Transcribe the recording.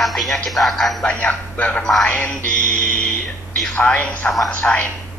Nantinya kita akan banyak bermain di define sama assign.